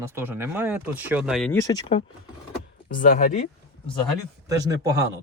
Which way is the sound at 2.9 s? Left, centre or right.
Left.